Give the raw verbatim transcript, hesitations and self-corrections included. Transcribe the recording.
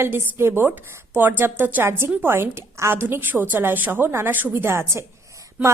Display board, পর্যাপ্ত charging point, আধুনিক শৌচালয় সহ নানা সুবিধা আছে।